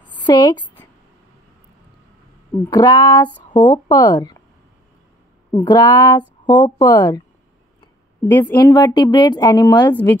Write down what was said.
Sixth, grasshopper. Grasshopper. These invertebrate animals which